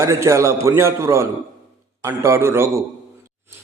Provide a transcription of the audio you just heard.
భార్య చాలా పుణ్యాత్మురాలు అంటాడు రఘు.